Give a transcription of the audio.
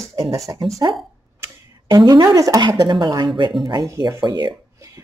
In the second set. And you notice I have the number line written right here for you.